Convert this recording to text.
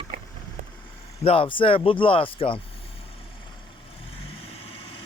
Да, все, будь ласка.